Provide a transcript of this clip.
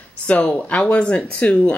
So I wasn't too